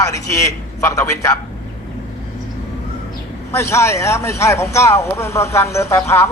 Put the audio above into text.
กันอีกทีฟังตาวิทย์ครับ ไม่ใช่ฮะไม่ใช่ผมกล้าเอาหัวเป็นประกันเลยแต่ถาม